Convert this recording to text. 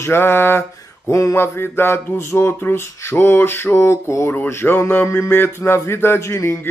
Com a vida dos outros, xoxô, corujão, não me meto na vida de ninguém.